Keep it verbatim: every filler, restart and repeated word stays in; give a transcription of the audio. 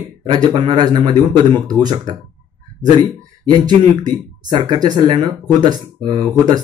राज्यपालांना राजीनामा देऊन पदमुक्त होऊ शकतात. जरी यांची नियुक्ती सरकारच्या सल्ल्यानं होत अस होत असते.